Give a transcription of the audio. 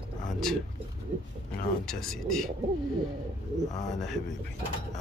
انت سيدي، أنا حبيبي.